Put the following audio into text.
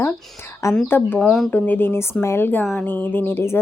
అంత బాగుంటుంది దీని స్మెల్ కానీ దీని రిజల్ట్.